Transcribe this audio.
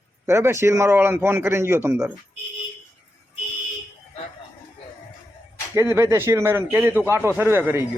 બરાબર, seal મારવાવાળાને phone કરીને ગયો તમ તારે. કેદી ભાઈ તે સીલ માર્યો ને કેદી તું કાંટો સર્વે કરી ગયો.